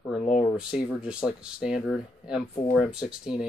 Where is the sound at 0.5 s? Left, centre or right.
Centre.